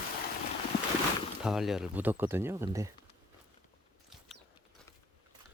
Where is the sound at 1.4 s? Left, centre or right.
Centre.